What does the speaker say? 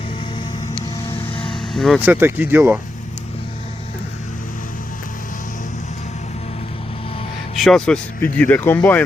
Ну, це такі діла. Зараз ось підійде комбайн.